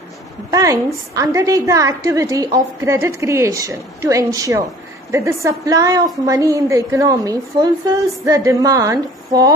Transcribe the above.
Banks undertake the activity of credit creation to ensure that the supply of money in the economy fulfills the demand for